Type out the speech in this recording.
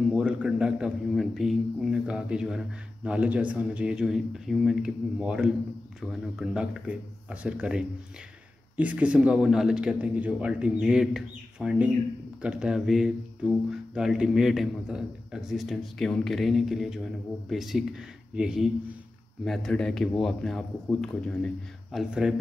Moral conduct of human being। उन्होंने कहा कि जो है ना नॉलेज ऐसा होना चाहिए जो ह्यूमन के मॉरल जो है ना कंडक्ट पे असर करे। इस किस्म का वो नॉलेज कहते हैं कि जो अल्टीमेट फाइंडिंग करता है way to the ultimate aim of the existence के उनके रहने के लिए जो है ना वो बेसिक यही मेथड है कि वो अपने आप को ख़ुद को जाने। अल्फ्रेड।